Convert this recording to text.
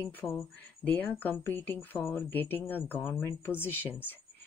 For? They are competing for getting a government positions.